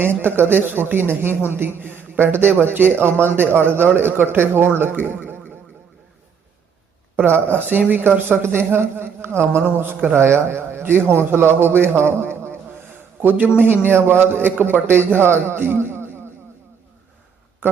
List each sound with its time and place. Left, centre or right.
0.0 s a man's voice: right
4.8 s a sound: right
7.2 s a man's voice: right
17.6 s speech: right